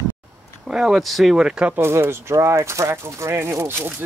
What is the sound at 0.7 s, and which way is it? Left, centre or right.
Speech, centre.